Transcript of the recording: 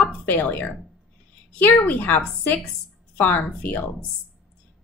Failure. Here we have 6 farm fields.